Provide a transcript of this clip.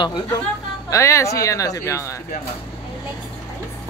Ayan, si ano, si Bianca. Si Bianca. I like spice.